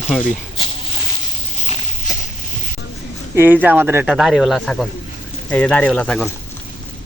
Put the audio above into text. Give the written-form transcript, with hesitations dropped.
এই যে আমাদের একটা দাড়িওয়ালা ছাগল, এই যে দাড়িওয়ালা ছাগল।